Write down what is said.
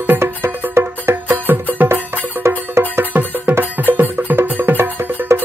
(no speech)